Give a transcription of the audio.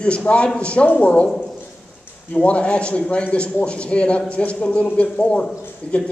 You ascribe to the show world, you want to actually bring this horse's head up just a little bit more to get